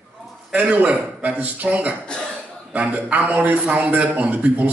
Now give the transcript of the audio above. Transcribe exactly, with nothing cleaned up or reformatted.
Anywhere that is stronger than the armory founded on the people's.